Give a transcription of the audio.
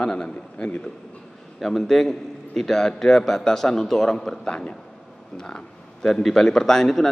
Nanti, kan gitu. Yang penting tidak ada batasan untuk orang bertanya. Nah, dan di balik pertanyaan itu